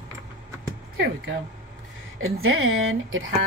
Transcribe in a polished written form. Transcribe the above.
There we go. And then it has